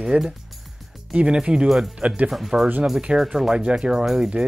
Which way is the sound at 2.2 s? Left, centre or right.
Centre.